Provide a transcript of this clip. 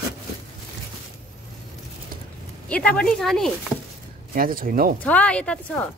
यता पनि छ नि। यहाँ चाहिँ छैन हौ। छ, यता त छ।